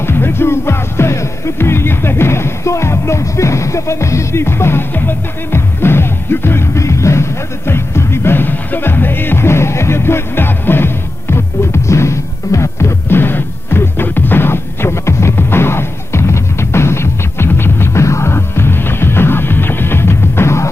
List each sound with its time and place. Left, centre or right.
0.0 s music: left